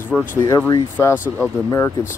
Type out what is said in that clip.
Virtually every facet of the American